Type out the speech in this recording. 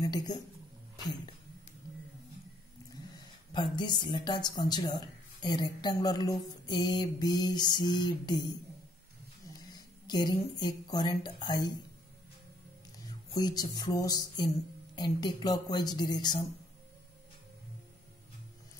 Magnetic field. For this, let us consider a rectangular loop A, B, C, D carrying a current I which flows in anti-clockwise direction.